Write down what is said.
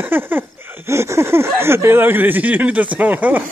एह् तां अंग्रेजी च बी निं दस्सना होना।